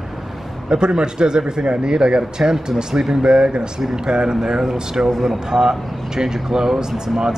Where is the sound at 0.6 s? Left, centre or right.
Right.